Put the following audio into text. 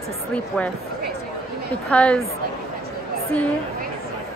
To sleep with. Because, see,